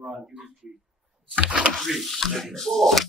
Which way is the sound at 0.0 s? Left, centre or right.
Centre.